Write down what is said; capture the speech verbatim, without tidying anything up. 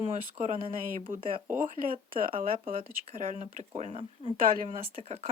Думаю, скоро на неї буде огляд, але палеточка реально прикольна. Далі в нас така.